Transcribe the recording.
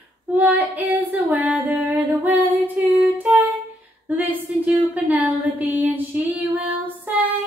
What is the weather today? Listen to Penelope and she will say.